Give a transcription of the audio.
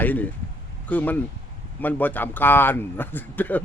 นี่ คือมันบ่จำการ